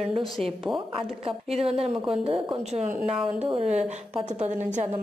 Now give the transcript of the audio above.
ரெண்டும் சேர்ப்போம். இது வந்து நமக்கு வந்து கொஞ்சம் நான் வந்து ஒரு 10-15 அந்த.